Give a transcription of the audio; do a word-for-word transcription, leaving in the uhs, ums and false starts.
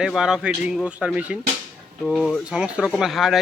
বারো fit ring roaster machine. তো সমস্ত রকমের হার্ড।